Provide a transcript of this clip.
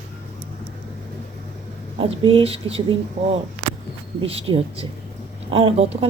আজ বেশ কিছুদিন পর বৃষ্টি হচ্ছে। আর গতকাল।